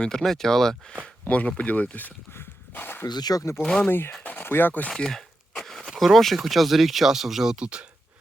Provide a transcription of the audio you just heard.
В інтернеті, але можна поділитися. Рюкзачок непоганий, по якості хороший, хоча за рік часу вже отут.